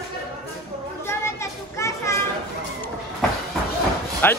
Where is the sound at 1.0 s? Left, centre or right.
Centre.